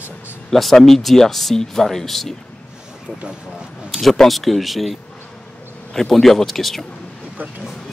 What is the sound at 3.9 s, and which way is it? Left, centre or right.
Speech, centre.